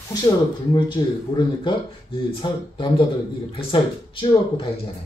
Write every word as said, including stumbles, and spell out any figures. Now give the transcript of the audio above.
혹시라도 굶을지 모르니까 이 살, 남자들 이게 뱃살 찌워갖고 다니잖아요.